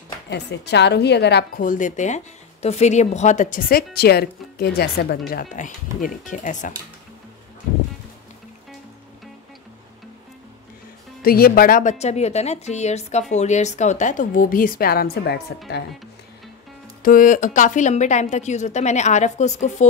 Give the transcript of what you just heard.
ऐसे चारों ही अगर आप खोल देते हैं तो फिर ये बहुत अच्छे से चेयर के जैसे बन जाता है। ये देखिए ऐसा। तो ये बड़ा बच्चा भी होता है ना, 3 इयर्स का, 4 इयर्स का होता है, तो वो भी इस पर आराम से बैठ सकता है। तो काफ़ी लंबे टाइम तक यूज़ होता है। मैंने आरफ को उसको 4